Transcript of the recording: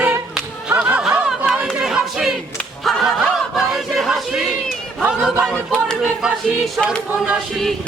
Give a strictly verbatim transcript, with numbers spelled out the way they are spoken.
হা হা হা পায় যে হাসি, হা হা হা পায় যে হাসি, ভগবান করবে ফাঁসি সর্বনাশী।